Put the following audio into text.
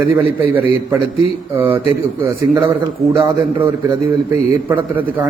பிரதிபலிப்பை இவர் ஏற்படுத்தி சிங்களவர்கள் கூடாது என்ற ஒரு பிரதிபலிப்பை ஏற்படுத்துறதுக்கான.